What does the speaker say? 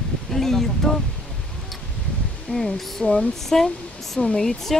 Літо, сонце, суниця.